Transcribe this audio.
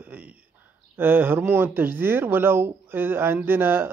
هرمون تجذير. ولو عندنا.